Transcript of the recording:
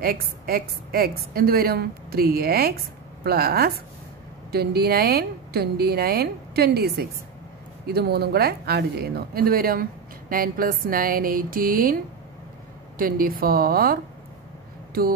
X X X എന്ത് വരും? 3x plus 29 29 26. ഇത് മൂന്നും കൂടെ ആഡ് ചെയ്യുന്നു. എന്ത് വരും? 9 plus 9 18, 24, 2.